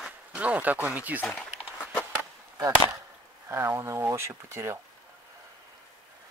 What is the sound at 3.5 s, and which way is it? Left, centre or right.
Speech, right.